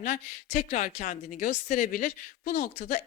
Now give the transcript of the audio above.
Tekrar kendini gösterebilir. Bu noktada